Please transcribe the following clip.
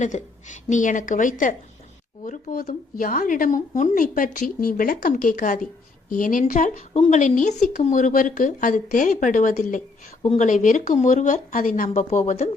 நீ எனக்கு வைத்த ஒருபோதும் யாரிடமும் உன்னை பற்றி நீ விளக்கம் கேட்காதே. ஏனென்றால் உங்களை நேசிக்கும் ஒருவருக்கு அது தேவைப்படுவதில்லை. உங்களை வெறுக்கும் ஒருவர் அதை நம்ப போவதும்.